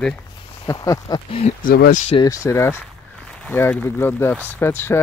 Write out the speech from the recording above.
Zobaczcie jeszcze raz, jak wygląda w swetrze.